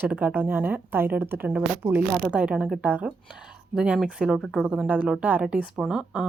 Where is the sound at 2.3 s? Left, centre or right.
Centre.